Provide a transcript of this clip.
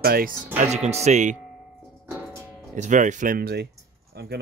Base, as you can see, it's very flimsy. I'm going